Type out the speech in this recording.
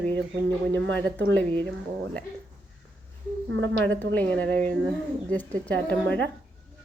വീഴും, കുഞ്ഞു കുഞ്ഞു മഴത്തുള്ളി വീഴും പോലെ. നമ്മുടെ മഴത്തുള്ളി ഇങ്ങനെയല്ലേ വീഴുന്നത്, ജസ്റ്റ് ചാറ്റം മഴ.